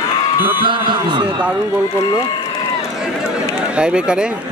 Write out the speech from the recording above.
সে দারুণ গোল করলো টাইব্রেকারে।